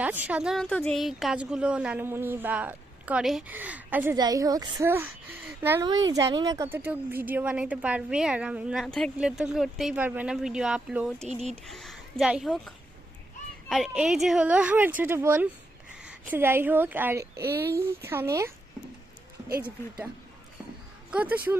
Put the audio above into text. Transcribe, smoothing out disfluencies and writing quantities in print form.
কাজ সাধারণত যেই কাজগুলো নানুমণি বা করে। আচ্ছা যাই হোক, নানুমণি জানি না কতটুকু ভিডিও বানাইতে পারবে, আর আমি না থাকলে তো করতেই পারবে না video upload edit, যাই হোক। আর এই যে হলো আমার ছোট বোন, আচ্ছা যাই হোক। আর এইখানে এই যে ভিউটা কত সুন্দর।